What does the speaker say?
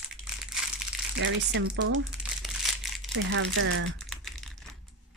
Very simple. We have the